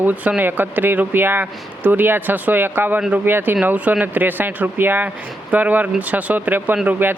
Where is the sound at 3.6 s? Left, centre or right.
Right.